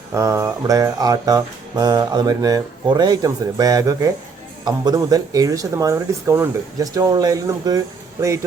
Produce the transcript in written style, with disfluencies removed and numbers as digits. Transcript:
നമ്മുടെ ആട്ട, അതുമാതിരി തന്നെ കുറേ ഐറ്റംസിന് ബാഗൊക്കെ 50 മുതൽ 70% വരെ ഡിസ്കൗണ്ട് ഉണ്ട്. ജസ്റ്റ് ഓൺലൈനിൽ നമുക്ക് റേറ്റ്.